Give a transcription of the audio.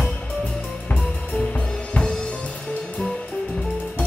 (no speech)